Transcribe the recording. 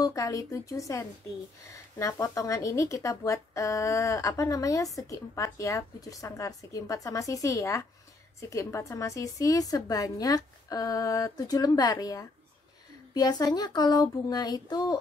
Kali 7 cm. Nah, potongan ini kita buat apa namanya, segi 4 ya, bujur sangkar segi 4 sama sisi ya. Segi 4 sama sisi sebanyak 7 lembar ya. Biasanya kalau bunga itu